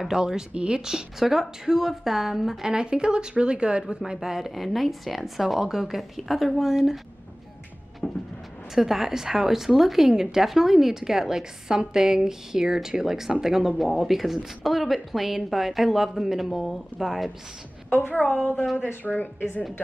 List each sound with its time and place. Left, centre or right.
0.0 s a woman's voice: centre
8.0 s a sound: centre
8.7 s a woman's voice: centre
17.8 s a woman's voice: left